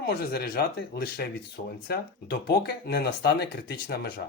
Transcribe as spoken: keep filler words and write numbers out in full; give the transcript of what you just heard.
Може заряджати лише від сонця, допоки не настане критична межа.